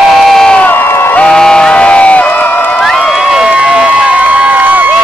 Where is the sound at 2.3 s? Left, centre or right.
Left.